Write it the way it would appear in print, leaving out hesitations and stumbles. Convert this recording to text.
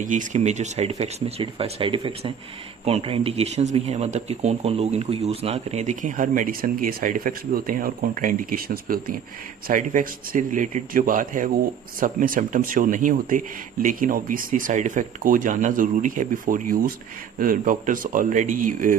ये इसके major side effects में से 5 साइड इफ़ेक्ट्स हैं। कॉन्ट्राइंडिकेशंस भी हैं, मतलब कि कौन कौन लोग इनको यूज़ ना करें। देखें, हर मेडिसिन के साइड इफ़ेक्ट्स भी होते हैं और कॉन्ट्राइंडिकेशंस भी होती हैं। साइड इफ़ेक्ट्स से रिलेटेड जो बात है वो सब में सिम्टम्स शो नहीं होते, लेकिन obviously side effect को जानना ज़रूरी है before use. Doctors already